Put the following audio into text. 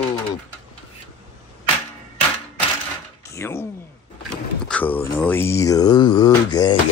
この色が。